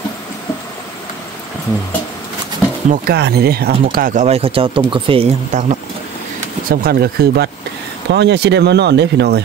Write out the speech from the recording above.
ໝໍ້ການີ້ເດ້ ເອົາ ໝໍ້ກາກໍເອົາໄວ້ເຂົາເຈົ້າຕົ້ມກາເຟອີ່ຫຍັງຕ່າງເນາະ. ສຳຄັນກໍຄືບັດ ເພາະເຮົາຍັງຊິໄດ້ມານອນເດ້ພີ່ນ້ອງເອີຍ.